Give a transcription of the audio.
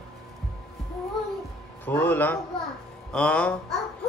Full. Full.